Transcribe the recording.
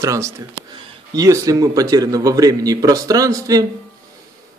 Если мы потеряны во времени и пространстве,